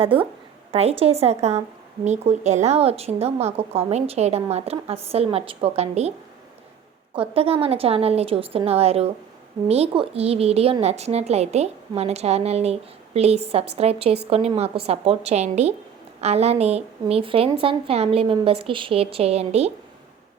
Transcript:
కదూ. ట్రై చేశాక మీకు ఎలా వచ్చిందో మాకు కామెంట్ చేయడం మాత్రం అస్సలు మర్చిపోకండి. కొత్తగా మన ఛానల్ని చూస్తున్నవారు మీకు ఈ వీడియో నచ్చినట్లయితే మన ఛానల్ని ప్లీజ్ సబ్స్క్రైబ్ చేసుకొని మాకు సపోర్ట్ చేయండి. అలానే మీ friends and family మెంబర్స్కి షేర్ చేయండి.